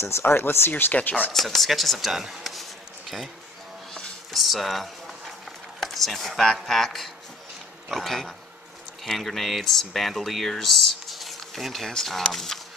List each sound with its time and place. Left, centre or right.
0.2 s speech: left
0.9 s speech: left
1.3 s speech: centre
4.3 s speech: centre